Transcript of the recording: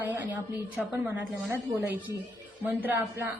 आहे आणि आपली इच्छा पण मनातल्या मनात बोलायची. मंत्र आपला.